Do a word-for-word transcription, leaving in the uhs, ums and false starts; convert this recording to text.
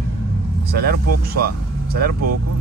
Acelera um pouco só. Acelera um pouco.